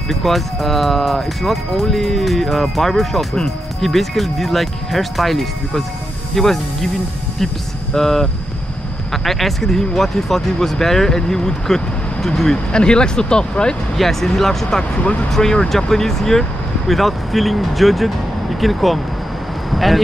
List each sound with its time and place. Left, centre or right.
0.1 s speech: centre
7.9 s speech: centre
12.7 s speech: left
13.9 s speech: centre
14.8 s speech: left
15.3 s speech: centre